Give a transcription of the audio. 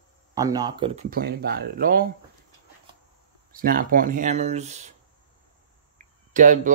I'm not going to complain about it at all. Snap-on hammers, dead.